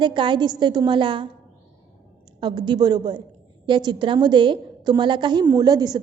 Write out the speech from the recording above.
काय दिसतंय तुम्हाला? अगदी बरोबर, या चित्रामध्ये तुम्हाला काही मुलं दिसत.